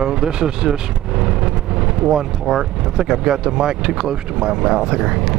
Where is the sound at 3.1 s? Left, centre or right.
Centre.